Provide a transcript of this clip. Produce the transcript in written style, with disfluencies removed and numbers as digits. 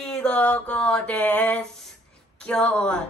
ごこです。今日は。